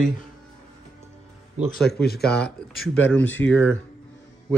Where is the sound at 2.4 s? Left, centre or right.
Centre.